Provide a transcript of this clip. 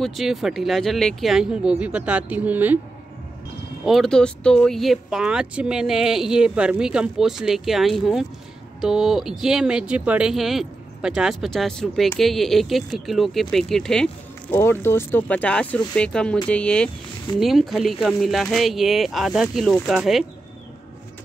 कुछ फर्टिलाइज़र लेके आई हूँ, वो भी बताती हूँ मैं। और दोस्तों ये 5 मैंने ये वर्मी कंपोस्ट लेके आई हूँ। तो ये मुझे पड़े हैं 50-50 रुपए के, ये एक एक किलो के पैकेट हैं। और दोस्तों 50 रुपए का मुझे ये नीम खली का मिला है, ये आधा किलो का है।